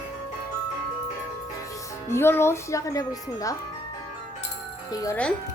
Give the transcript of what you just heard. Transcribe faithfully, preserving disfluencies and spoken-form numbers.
이걸로 시작을 해보겠습니다. 대결은.